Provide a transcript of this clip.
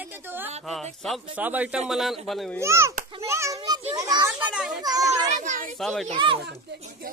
हाँ, सब आइटम बने हुए हैं ना, सब आइटम, सब आइटम।